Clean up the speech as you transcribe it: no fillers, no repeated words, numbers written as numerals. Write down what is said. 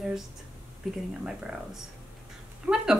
There's the beginning of my brows. I'm gonna go